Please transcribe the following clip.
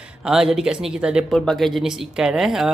Jadi kat sini kita ada pelbagai jenis ikan.